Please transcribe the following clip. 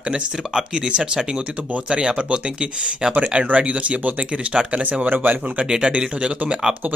करने से सिर्फ आपकी रीसेट सेटिंग होती है। तो बहुत सारे यहाँ पर बोलते हैं कि यहाँ पर एंड्रॉइड यूजर्स ये बोलते हैं कि रिस्टार्ट करने से हमारे मोबाइल फोन का डेटा डिलीट हो जाएगा। तो मैं आपको